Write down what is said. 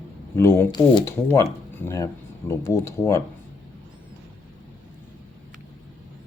หลวงปู่ทวดนะครับหลวงปู่ทวด